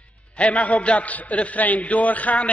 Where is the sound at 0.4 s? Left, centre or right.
Left.